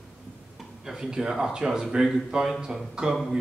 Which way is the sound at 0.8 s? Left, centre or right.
Centre.